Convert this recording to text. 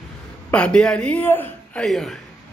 Barbearia, aí, ó.